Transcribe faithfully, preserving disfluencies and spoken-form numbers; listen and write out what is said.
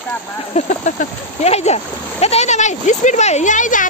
यहाँ आइज, यता यता भाइ, स्पिड भयो, यहाँ आइज।